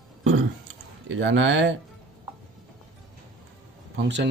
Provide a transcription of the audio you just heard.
ये जाना है फंक्शन।